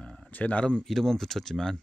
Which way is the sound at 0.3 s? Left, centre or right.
Left.